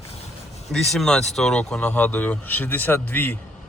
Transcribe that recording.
18-го року, нагадую, 62.